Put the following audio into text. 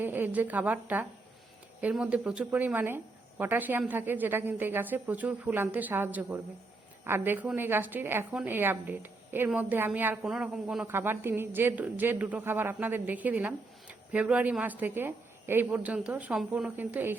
এর যে খাবারটা, এর মধ্যে প্রচুর পরিমাণে পটাশিয়াম থাকে, যেটা কিন্তু এই গাছে প্রচুর ফুল আনতে সাহায্য করবে। আর দেখুন এই গাছটির এখন এই আপডেট। এর মধ্যে আমি আর কোনো রকম কোনো খাবার দিইনি। যে দুটো খাবার আপনাদের দেখিয়ে দিলাম ফেব্রুয়ারি মাস থেকে এই পর্যন্ত সম্পূর্ণ কিন্তু এই।